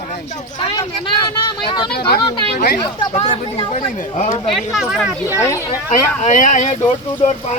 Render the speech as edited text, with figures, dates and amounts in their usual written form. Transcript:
Time ના ના, મહિનો નહીં, ઘણો ટાઈમ થયો. કચરાપેટી ઉપાડીને અહીંયા door to door.